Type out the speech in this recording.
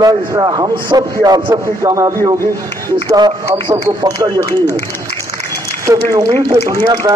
इसमें हम सब की, आप सब की कामयाबी होगी, इसका हम सबको पक्का यकीन है। क्योंकि उम्मीद से दुनिया।